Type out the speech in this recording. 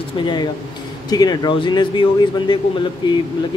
में जाएगा, ठीक है ना। ड्राउजीनेस भी होगी इस बंदे को, मतलब कि।